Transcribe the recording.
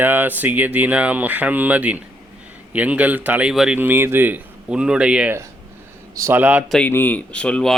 யா சையதினா முஹம்மதின், எங்கள் தலைவரின் மீது உன்னுடைய சலாத்தை நீ சொல்வாய்.